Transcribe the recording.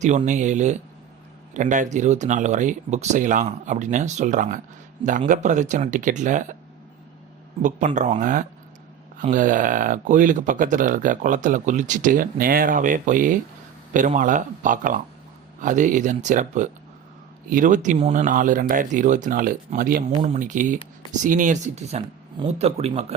1/7/2024 வரை புக் செய்யலாம் அப்படின்னு சொல்கிறாங்க. இந்த அங்கப்பிரதட்சண டிக்கெட்டில் புக் பண்ணுறவங்க அங்கே கோயிலுக்கு பக்கத்தில் இருக்க குளத்தில் குளிச்சுட்டு நேராகவே போய் பெருமாளை பார்க்கலாம். அது இதன் சிறப்பு. 23/4/2024 மதியம் 3 மணிக்கு சீனியர் சிட்டிசன் மூத்த குடிமக்கள்.